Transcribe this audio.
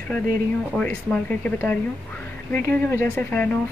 दे रही हूँ और इस्तेमाल करके बता रही हूँ। वीडियो की वजह से फ़ैन ऑफ।